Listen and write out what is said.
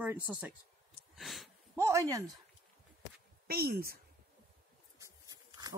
In Sussex. More onions. Beans.